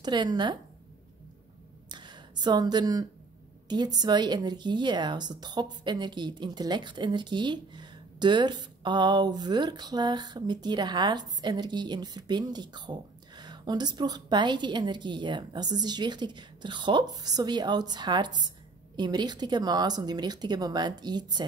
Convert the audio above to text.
Trennen, sondern die zwei Energien, also die Kopfenergie, die Intellektenergie, dürfen auch wirklich mit ihrer Herzenergie in Verbindung kommen. Und es braucht beide Energien. Also es ist wichtig, der Kopf sowie auch das Herz im richtigen Maß und im richtigen Moment einzusetzen.